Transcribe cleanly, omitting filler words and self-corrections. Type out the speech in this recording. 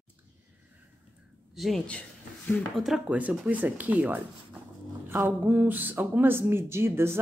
Gente, outra coisa, eu pus aqui, olha, algumas medidas.